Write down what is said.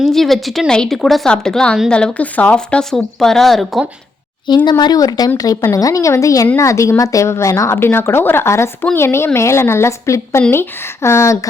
செஞ்சு வச்சுட்டு நைட்டு கூட சாப்பிட்டுக்கலாம். அந்த அளவுக்கு சாஃப்டாக சூப்பராக இருக்கும். இந்த மாதிரி ஒரு டைம் ட்ரை பண்ணுங்கள். நீங்கள் வந்து எண்ணெய் அதிகமாக தேவை வேணாம் அப்படின்னா கூட ஒரு அரை ஸ்பூன் எண்ணெயை மேலே நல்லா ஸ்ப்ளிட் பண்ணி.